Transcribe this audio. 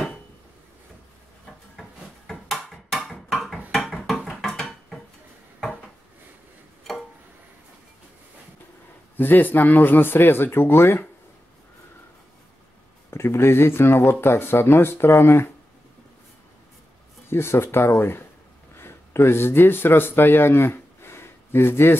Здесь нам нужно срезать углы. Приблизительно вот так, с одной стороны и со второй. То есть здесь расстояние и здесь.